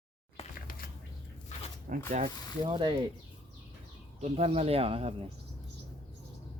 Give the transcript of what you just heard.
หลังจากที่เราได้ ต้นพันธุ์มาแล้วนะครับนี่